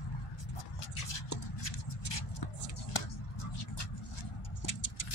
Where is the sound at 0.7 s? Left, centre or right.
Left.